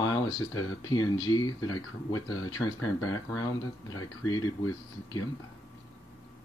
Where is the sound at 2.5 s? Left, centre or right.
Centre.